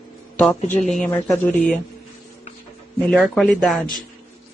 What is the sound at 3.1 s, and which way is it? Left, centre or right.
Speech, centre.